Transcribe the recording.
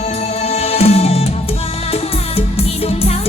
ที่หนุ่มชาว